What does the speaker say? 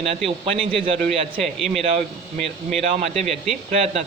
એનાથી ઉપરની જે જરૂરિયાત છે એ મેળવવા માટે વ્યક્તિ પ્રયત્ન.